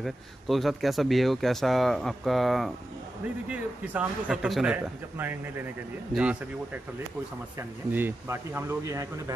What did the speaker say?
तो उसके साथ कैसा बिहेव, कैसा आपका? नहीं देखिए, किसान तो स्वतंत्र है अपना निर्णय लेने के लिए, जहाँ से भी वो ट्रैक्टर ले, कोई समस्या नहीं है जी। बाकी हम लोग ये हैं कि उन्हें।